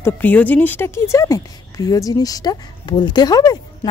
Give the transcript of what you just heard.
তো প্রিয় জিনিসটা কি জানেন? প্রিয় জিনিসটা বলতে হবে।